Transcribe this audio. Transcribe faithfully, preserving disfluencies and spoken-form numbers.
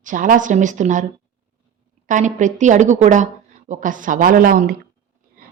చాలా శ్రమిస్తున్నారు. కానీ ప్రతి అడుగు కూడా ఒక సవాలులా ఉంది.